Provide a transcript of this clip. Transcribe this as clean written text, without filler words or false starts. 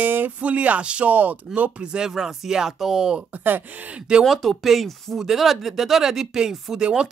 Fully assured, no perseverance here at all. They want to pay in full. They don't already pay in full. They want.